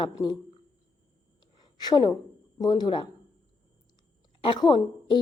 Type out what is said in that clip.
আপনি। শোনো বন্ধুরা, এখন এই